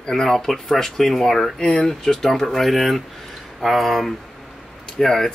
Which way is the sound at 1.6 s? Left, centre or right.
Left.